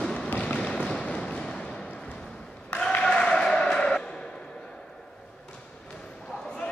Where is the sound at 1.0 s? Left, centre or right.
Centre.